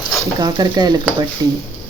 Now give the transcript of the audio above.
ఈ కాకరకాయలకు పట్టి.